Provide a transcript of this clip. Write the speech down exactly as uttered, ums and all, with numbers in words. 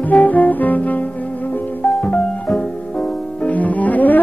(no speech)